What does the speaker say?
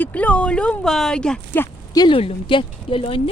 Yakışıklı oğlum var. Gel gel. Gel oğlum gel. Gel anne.